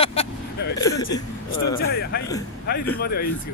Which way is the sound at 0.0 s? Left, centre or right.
Centre.